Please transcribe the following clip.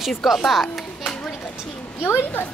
You've got back. Yeah, you've already got two. You already got.